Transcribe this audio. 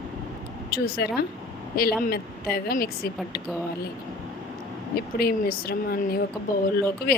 చూసారా, ఇలా మెత్తగా మిక్సీ పట్టుకోవాలి. ఇప్పుడు ఈ మిశ్రమాన్ని ఒక బౌల్లోకి.